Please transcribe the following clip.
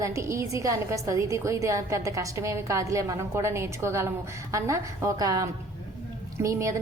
అంటే ఈజీగా అనిపిస్తుంది. ఇది పెద్ద కష్టమేమి కాదులే, మనం కూడా నేర్చుకోగలము అన్న ఒక మీ మీద.